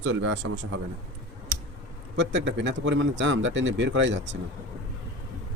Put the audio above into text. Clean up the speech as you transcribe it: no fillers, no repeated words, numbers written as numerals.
চলবে, আর সমস্যা হবে না। প্রত্যেকটা পিন এত পরিমাণে জাম যা টেনে বের করাই যাচ্ছে না।